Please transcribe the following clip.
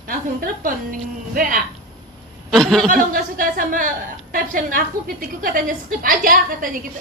Langsung telepon ning WA. Katanya kalau nggak suka sama caption aku, pitiku katanya skip aja katanya gitu.